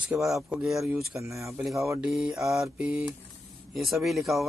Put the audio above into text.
उसके बाद आपको गियर यूज करना है। यहाँ पे लिखा होगा DRP, ये सभी लिखा होगा।